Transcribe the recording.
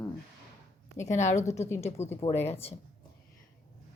এখানে আরও দুটো তিনটে পুঁতি পড়ে গেছে।